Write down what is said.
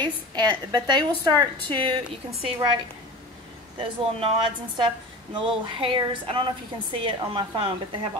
But they will start to, you can see right, those little nods and stuff, and the little hairs. I don't know if you can see it on my phone, but they have